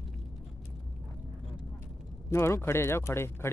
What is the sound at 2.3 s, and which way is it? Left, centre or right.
Speech, left.